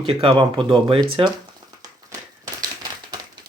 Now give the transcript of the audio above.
Яка вам подобається.